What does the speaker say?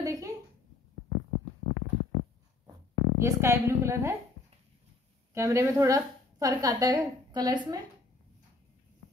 देखिए ये sky blue colour है। कैमरे में थोड़ा फर्क आता है कलर्स में।